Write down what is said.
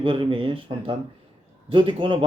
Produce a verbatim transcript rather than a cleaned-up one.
পরিবারের মেয়ে সন্তান যদি কোনো।